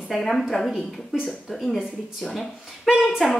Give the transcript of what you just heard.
Instagram, trovi il link qui sotto in descrizione. Ma iniziamo.